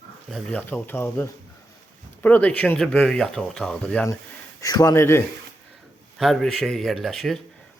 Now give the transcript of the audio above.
Belə bir yataq otağıdır. Burada ikinci böyük yataq otağıdır. Yəni şifaneri hər bir şey yerləşir.